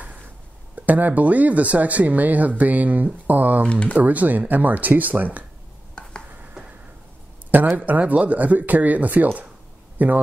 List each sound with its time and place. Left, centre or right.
0.7 s speech: right
7.7 s speech: right